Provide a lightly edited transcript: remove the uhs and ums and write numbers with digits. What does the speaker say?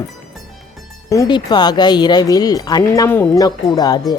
கண்டிப்பாக இரவில் அன்னம் உண்ணக்கூடாது.